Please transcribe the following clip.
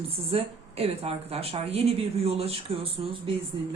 Size. Evet arkadaşlar, yeni bir yola çıkıyorsunuz biiznillah.